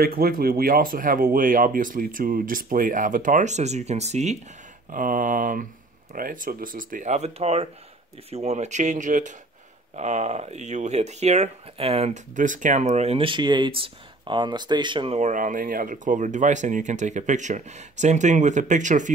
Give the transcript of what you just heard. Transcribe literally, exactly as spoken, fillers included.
Very quickly, we also have a way, obviously, to display avatars, as you can see. Um, right, so this is the avatar. If you wanna change it, uh, you hit here, and this camera initiates on a station or on any other Clover device, and you can take a picture. Same thing with the picture.